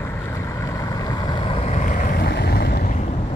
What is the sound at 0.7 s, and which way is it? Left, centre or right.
Vehicle, centre.